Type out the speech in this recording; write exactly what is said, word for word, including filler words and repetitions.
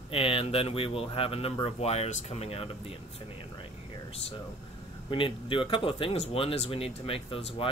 And then we will have a number of wires coming out of the Infineon right here. So we need to do a couple of things. One is we need to make those wires.